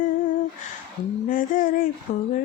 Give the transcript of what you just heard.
உன்னதரை புகழ்.